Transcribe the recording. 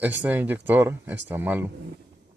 Este inyector está malo.